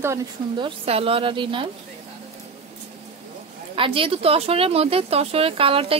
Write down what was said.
অনেক সুন্দর সালোয়ার আর ইনার। আর যেহেতু তসরের মধ্যে, তসরের কালারটা।